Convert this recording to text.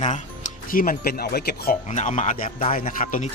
นะ ที่มันเป็นเอาไว้เก็บของนะเอามา adapt ได้นะครับ ตัวนี้